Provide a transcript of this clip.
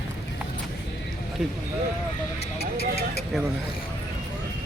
ठीक, हे बघा.